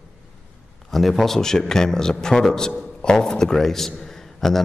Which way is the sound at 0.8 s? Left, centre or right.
Centre.